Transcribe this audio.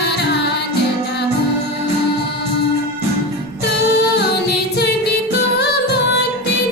आराधना हो। तूने जग को मुक्ति।